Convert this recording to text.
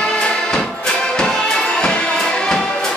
(no speech)